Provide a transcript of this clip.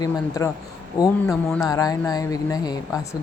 मंत्र ओम नमो नारायणाय विद्महे.